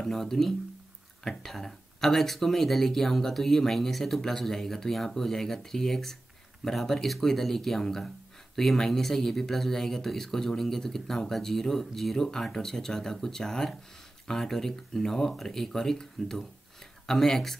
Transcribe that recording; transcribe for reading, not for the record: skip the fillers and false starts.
9 दूनी 18। अब x को मैं इधर लेके आऊँगा तो ये माइनस है तो प्लस हो जाएगा, तो यहाँ पे हो जाएगा 3x बराबर, इसको इधर लेके आऊँगा तो ये माइनस है ये भी प्लस हो जाएगा, तो इसको जोड़ेंगे तो कितना होगा 0 0 8 और 6 14 को 4, 8 और 1 9 और 1 और 1 2। अब मैं x।